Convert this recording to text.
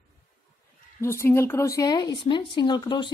जो single crochet है इसमें सिंगल क्रोशिया।